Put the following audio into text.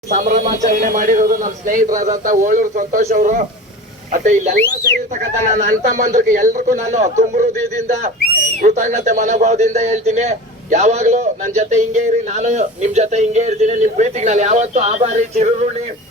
ಸಂಭ್ರಮಾಚರಣೆ ಮಾಡಿರೋದು ನಮ್ಮ ಸ್ನೇಹಿತರಾದಂತ ಓಳೂರು ಸಂತೋಷ್ ಅವರು. ಮತ್ತೆ ಇಲ್ಲೆಲ್ಲ ಸೇರಿರ್ತಕ್ಕಂಥ ನನ್ನ ಅಣ್ಣ ತಮ್ಮಂದ್ರಿಗೆ ಎಲ್ರಿಗೂ ನಾನು ತುಂಬ ಹೃದಯದಿಂದ ಕೃತಜ್ಞತೆ ಮನೋಭಾವದಿಂದ ಹೇಳ್ತೀನಿ. ಯಾವಾಗ್ಲೂ ನನ್ ಜೊತೆ ಹಿಂಗೆ ಇರಿ, ನಾನು ನಿಮ್ ಜೊತೆ ಹಿಂಗೆ ಇರ್ತೀನಿ. ನಿಮ್ ಪ್ರೀತಿಗೆ ನಾನು ಯಾವತ್ತೂ ಆಭಾರಿ, ಚಿರಋಣಿ.